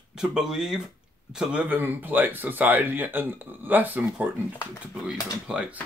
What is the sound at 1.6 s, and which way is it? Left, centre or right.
Speech, right.